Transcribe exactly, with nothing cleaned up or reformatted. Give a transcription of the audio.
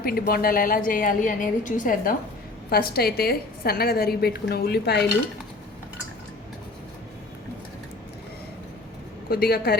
పిండి బొండాలు ఎలా చేయాలి అనేది చూసేద్దాం. ఫస్ట్ అయితే సన్నగా తరిగి పెట్టుకున్న ఉల్లిపాయలు, కొద్దిగా కరి.